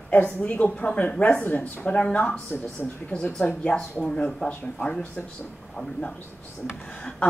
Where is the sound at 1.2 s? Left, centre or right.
Left.